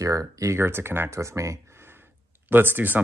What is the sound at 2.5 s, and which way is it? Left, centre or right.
Speech, right.